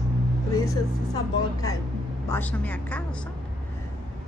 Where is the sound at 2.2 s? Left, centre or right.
Centre.